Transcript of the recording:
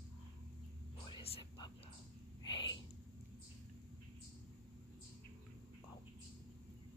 What is it, Bubba? Hey. Oh.